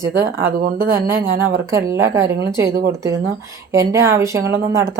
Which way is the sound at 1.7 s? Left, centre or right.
Centre.